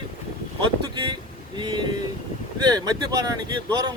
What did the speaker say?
మత్తుకి, ఇదే మద్యపానానికి దూరం.